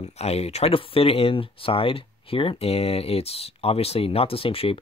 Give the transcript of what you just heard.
I tried to fit it inside here, and it's obviously not the same shape.